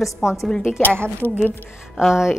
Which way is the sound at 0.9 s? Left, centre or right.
Right.